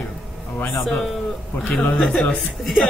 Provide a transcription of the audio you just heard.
Or why not both? ¿Por qué los dos?